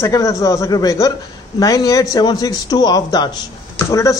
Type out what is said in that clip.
Second circuit breaker 98762 of that. So let us